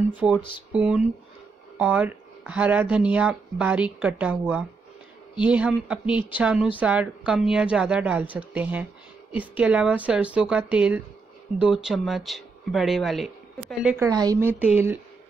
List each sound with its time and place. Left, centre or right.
0.1 s speech: centre
0.4 s speech: centre
0.7 s speech: centre